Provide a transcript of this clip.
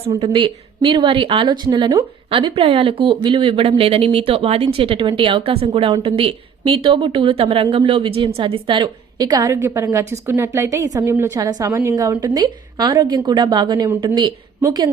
ఉంటుంది. మీరు వారి ఆలోచనలను, అభిప్రాయాలకు విలువ ఇవ్వడం లేదని మీతో వాదించేటటువంటి అవకాశం కూడా ఉంటుంది. మీ తోబుట్టువులు తమ రంగంలో విజయం సాధిస్తారు. ఇక ఆరోగ్యపరంగా చూసుకున్నట్లయితే ఈ సమయంలో చాలా సామాన్యంగా ఉంటుంది. ఆరోగ్యం కూడా బాగానే ఉంటుంది. ముఖ్యంగా.